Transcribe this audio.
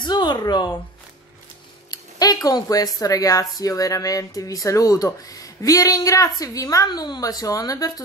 Azzurro. E con questo, ragazzi, io veramente vi saluto, vi ringrazio e vi mando un bacione per tutti.